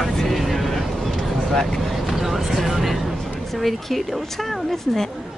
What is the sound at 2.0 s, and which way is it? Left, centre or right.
Vehicle, centre.